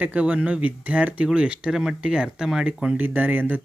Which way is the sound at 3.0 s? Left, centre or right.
Right.